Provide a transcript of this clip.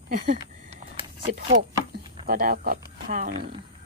16 ก็ได้กับพาวหนึ่ง